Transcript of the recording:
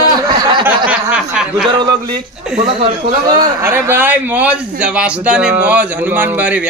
Gujar vlog લીખ. Follow કર, follow કર. અરે ભાઈ, મોજ, વાસદાની મોજ, હનુમાન બારી.